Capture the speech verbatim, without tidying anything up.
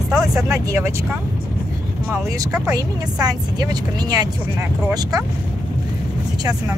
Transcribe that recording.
Осталась одна девочка, малышка по имени Санси. Девочка миниатюрная крошка. Сейчас она